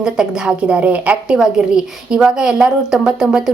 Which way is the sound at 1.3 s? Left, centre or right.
Centre.